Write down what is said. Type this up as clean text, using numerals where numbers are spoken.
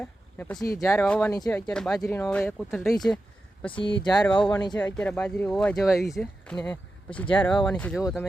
ને પછી જાર વાવવાની છે. અત્યારે બાજરીનો હવે એક ઉથલ રહી છે, પછી જાર વાવવાની છે. અત્યારે બાજરી વવાઈ જવા આવી છે ને પછી જાર વાવવાની છે. જુઓ તમે.